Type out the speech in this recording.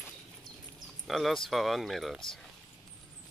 Na los, voran, Mädels.